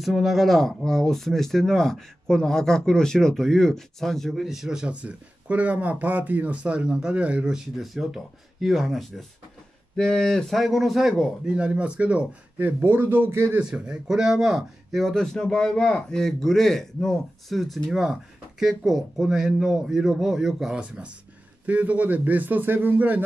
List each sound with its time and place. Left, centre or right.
0.0 s speech: centre
9.9 s speech: centre
11.5 s speech: centre; by 13.6 s right
13.6 s speech: centre
20.8 s speech: centre